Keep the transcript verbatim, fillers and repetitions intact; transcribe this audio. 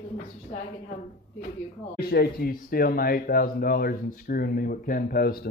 With Mister Stagg and have him give you a call. Appreciate you stealing my eight thousand dollars and screwing me with Ken Poston.